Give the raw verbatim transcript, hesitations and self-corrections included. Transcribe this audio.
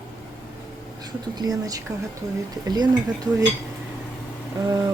Что тут Леночка готовит? Лена готовит э,